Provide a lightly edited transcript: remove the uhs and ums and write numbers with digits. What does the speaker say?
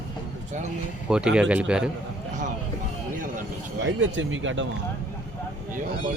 పోటీగా కలిపారు. బైక్ తెచ్చే మీకు అడ్డమా?